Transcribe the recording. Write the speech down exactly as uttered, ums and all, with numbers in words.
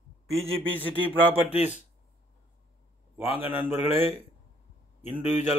PGP city properties. வாங்க நண்பர்களே, individual.